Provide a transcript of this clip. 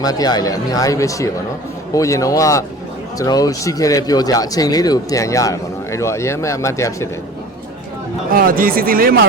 မှတ်တရတွေလည်းအများကြီးပဲရှိရပါတော့။ဟိုရင်တော့ကကျွန်တော်တို့ရှိခဲ့တဲ့ပြောကြအချိန်လေးတွေကိုပြန်ရတယ်ပေါ့နော်။အဲ့တော့အရင်မဲ့အမှတ်တရဖြစ်တယ် ဒီ season လေးမှာ။